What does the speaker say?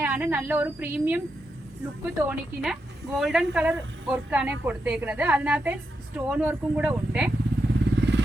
ആണ്. നല്ല ഒരു പ്രീമിയം ലുക്ക് തോന്നിക്കുന്ന ഗോൾഡൻ കളർ വർക്കാണ് കൊടുത്തേക്കുന്നത്. അതിനകത്തെ സ്റ്റോൺ വർക്കും കൂടെ ഉണ്ട്.